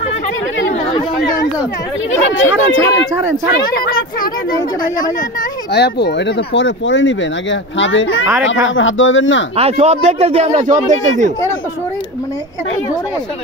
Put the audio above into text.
যান যান যান, ছাড়েন ছাড়েন ছাড়েন ছাড়েন। এই যে ভাইয়া ভাইয়া। আয় আপু, এটা তো পরে পরে নিবেন, আগে খাবে। আরে আবার হাত ধোবেন না। আর সব দেখতেছি আমরা, সব দেখতেছি। এরা তো শরীর মানে এত জোরে।